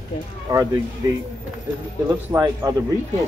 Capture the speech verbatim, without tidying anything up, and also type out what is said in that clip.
Are the, the, it, it looks like, are the refill